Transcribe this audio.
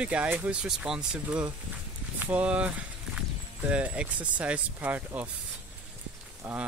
The guy who's responsible for the exercise part of